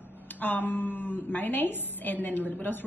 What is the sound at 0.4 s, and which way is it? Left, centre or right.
A woman's voice, left.